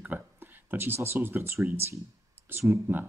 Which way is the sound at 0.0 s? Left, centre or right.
Right.